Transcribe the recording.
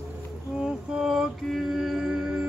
Ukoki.